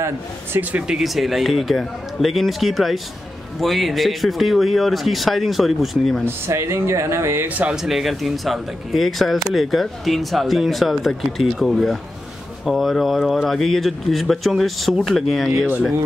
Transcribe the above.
650 की सेल है। ठीक है, लेकिन इसकी प्राइस वही 650 वही। और इसकी साइजिंग सॉरी पूछनी थी मैंने। साइजिंग जो है ना 1 साल से लेकर 3 साल तक की। 1 साल से लेकर 3 साल तक की, ठीक हो गया। और आगे ये जो बच्चों के सूट लगे हैं ये वाले।